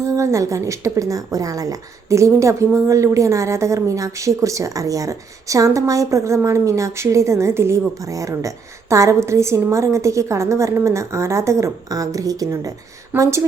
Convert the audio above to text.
നൽകാൻ ഇഷ്ടപ്പെടുന്ന ഒരാളല്ല. ദിലീപിന്റെ അഭിമുഖങ്ങളിലൂടെയാണ് ആരാധകർ മീനാക്ഷിയെക്കുറിച്ച് അറിയാറ്. ശാന്തമായ പ്രകൃതമാണ് മീനാക്ഷിയുടേതെന്ന് ദിലീപ് പറയാറുണ്ട്. താരപുത്രി സിനിമാ രംഗത്തേക്ക് കടന്നു വരണമെന്ന് ആരാധകരും ആഗ്രഹിക്കുന്നുണ്ട്. മഞ്ജു.